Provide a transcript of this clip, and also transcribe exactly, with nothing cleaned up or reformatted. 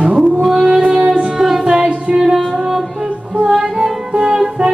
No one is perfection, but quite imperfect.